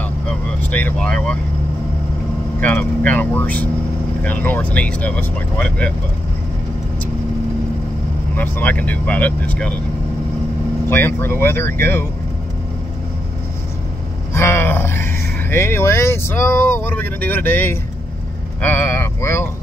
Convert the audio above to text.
Of the state of Iowa. Kind of worse, kind of north and east of us by quite a bit, but nothing I can do about it. Just gotta plan for the weather and go. Anyway, so what are we gonna do today? Well,